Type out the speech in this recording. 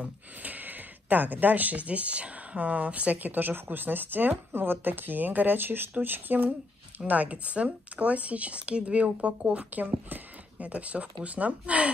Так, дальше здесь всякие тоже вкусности. Вот такие горячие штучки. Наггетсы классические, две упаковки. Это все вкусно.